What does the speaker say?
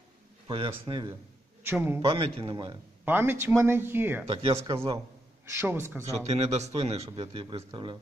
Пояснив я. Чому? Пам'яті немає. Пам'ять в мене є. Так я сказав, Що ви сказали? Що ти недостойний, щоб я тобі представляв.